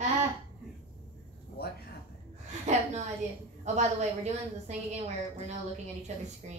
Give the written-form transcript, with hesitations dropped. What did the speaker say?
Ah! What happened? I have no idea. Oh, by the way, we're doing the thing again where we're not looking at each other's screen.